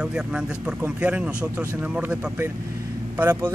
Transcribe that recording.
Claudia Hernández por confiar en nosotros en Amor de Papel para poder.